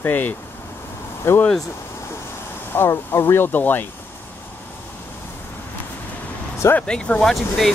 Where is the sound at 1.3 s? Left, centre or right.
Left.